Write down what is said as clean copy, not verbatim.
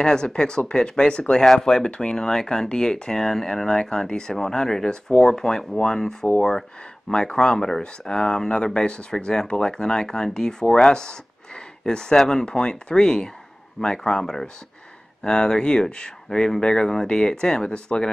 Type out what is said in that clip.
It has a pixel pitch basically halfway between a Nikon D810 and a Nikon D7100. It is 4.14 micrometers. Another basis, for example, like the Nikon D4S, is 7.3 micrometers. They're huge. They're even bigger than the D810, but just looking